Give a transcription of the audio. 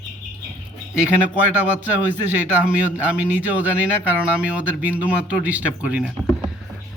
এখানে কয়টা বাচ্চা হয়েছে সেটা আমি নিজেও জানি না, কারণ আমি ওদের বিন্দুমাত্র ডিস্টার্ব করি না।